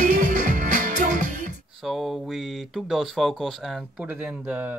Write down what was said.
So we took those vocals and put it in the